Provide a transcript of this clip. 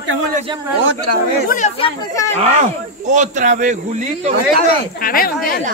Julio siempre. Otra vez. Julio siempre se Ah, otra vez, Julito, venga. A ver, ¿dónde anda?